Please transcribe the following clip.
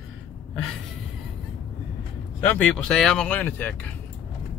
Some people say I'm a lunatic.